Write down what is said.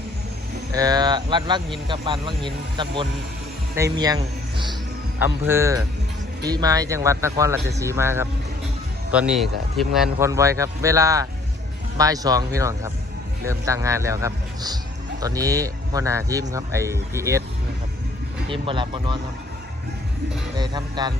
วัดวังหินกับบ้านวังหินตำบลในเมียง อำเภอ พิมายจังหวัดนครราชสีมาครับ ตอนนี้ก็ทีมงานคอนวอยครับ เวลา บ่าย 2พี่น้องครับ เริ่มตั้งงานแล้วครับ ตอนนี้หัวหน้าทีมครับไอพีเอสนะครับ ทีมบลับบนอนครับ ได้ทำการ